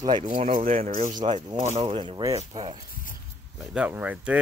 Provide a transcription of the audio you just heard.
Like the one over there in the, it was like the one over there in the red pot. Like that one right there.